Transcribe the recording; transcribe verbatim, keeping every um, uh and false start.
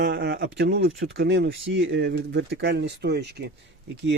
Обтянули в цю тканину всі вертикальні стоечки, які.